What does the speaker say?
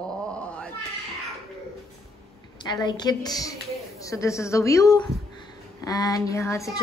I like it. So this is the view and यहाँ से।